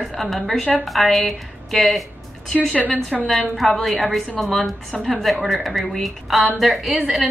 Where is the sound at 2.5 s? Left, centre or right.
Left.